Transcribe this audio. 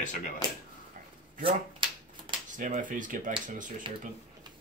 So go ahead. Draw. Standby phase, get back Sinister Serpent.